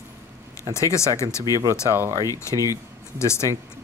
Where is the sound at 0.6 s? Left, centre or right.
Left.